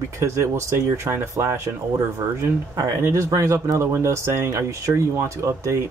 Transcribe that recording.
because it will say you're trying to flash an older version. Alright, and it just brings up another window saying, are you sure you want to update?